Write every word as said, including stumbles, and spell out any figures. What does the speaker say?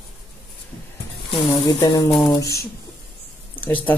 Bueno, aquí tenemos esta.